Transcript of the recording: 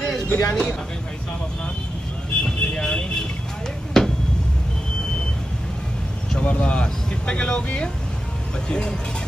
बिरयानी भाई साहब अपना बिरयानी जबरदस्त। कितने किलो की है? 25।